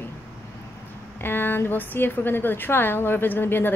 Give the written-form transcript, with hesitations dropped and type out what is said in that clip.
And we'll see if we're going to go to trial or if it's going to be another.